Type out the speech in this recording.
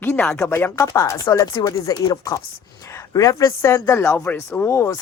Ginagabayan ka pa. So let's see what is the Eight of Cups. Represent the Lovers. Ooh,